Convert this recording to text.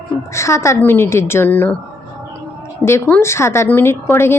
7-8 মিনিটের জন্য। দেখুন, 7-8 মিনিট পরে।